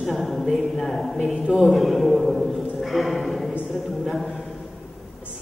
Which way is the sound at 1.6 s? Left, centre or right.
Centre.